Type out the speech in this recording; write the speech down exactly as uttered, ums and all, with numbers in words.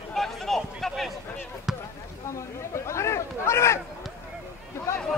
Аре, бе!